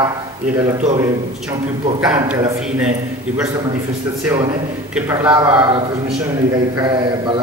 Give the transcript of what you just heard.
Il relatore, diciamo, più importante alla fine di questa manifestazione, che parlava alla trasmissione di Rai 3.